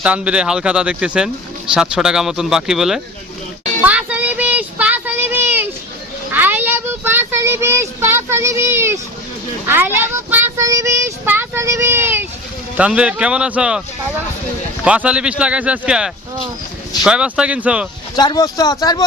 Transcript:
তানবীরে হালখাতা দেখতেছেন, 700 টাকা মতন বাকি বলে। 5 আলি 20, 5 আলি 20, I love you 5 Ali 20, 5 Ali 20, I love you 5 Ali 20, 5 Ali 20। Tanvir কেমন আছো? 5 আলি 20 লাগাইছে আজকে। কয় বস্তা কিনছো? 4 বস্তা, 4।